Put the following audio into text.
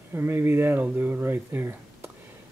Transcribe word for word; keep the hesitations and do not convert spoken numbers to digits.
Or maybe that'll do it right there.